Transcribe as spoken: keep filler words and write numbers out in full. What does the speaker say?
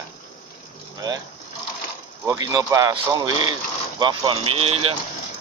Né? Vou aqui de novo para São Luís, com a família.